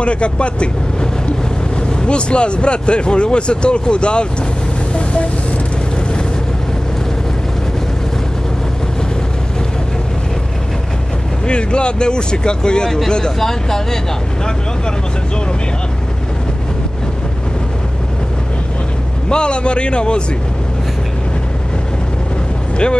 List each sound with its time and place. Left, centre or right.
0.0 s speech: left
1.8 s speech: left
11.4 s speech: left; by 13.8 s centre
19.2 s speech: left